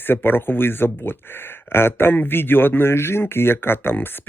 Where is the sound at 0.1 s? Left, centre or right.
Left.